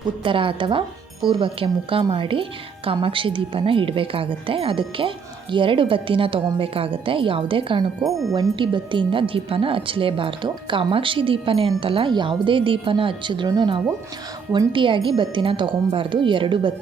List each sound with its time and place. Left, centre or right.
0.3 s speech: right